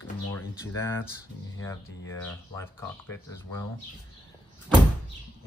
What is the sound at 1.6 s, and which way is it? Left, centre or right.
Speech, centre.